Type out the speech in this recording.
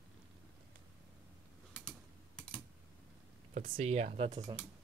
But see, yeah, that doesn't.